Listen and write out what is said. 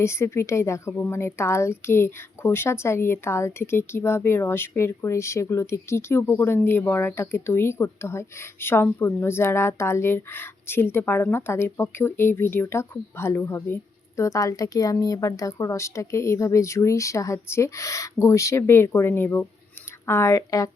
রেসিপিটাই দেখাবো, মানে তালকে খোসা ছাড়িয়ে তাল থেকে কিভাবে রস বের করে সেগুলোতে কী কী উপকরণ দিয়ে বড়াটাকে তৈরি করতে হয় সম্পূর্ণ। যারা তালের ছিলতে পারো না তাদের পক্ষেও এই ভিডিওটা খুব ভালো হবে। তো তালটাকে আমি এবার দেখো রসটাকে এইভাবে ঝুড়ির সাহায্যে ঘষে বের করে নেব। আর এক।